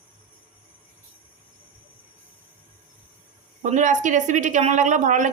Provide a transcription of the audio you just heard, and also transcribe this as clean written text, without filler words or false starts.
বন্ধুরা, আজকে রেসিপিটি কেমন লাগলো? ভালো।